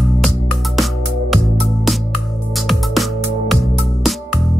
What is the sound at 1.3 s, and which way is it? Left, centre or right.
Music, centre.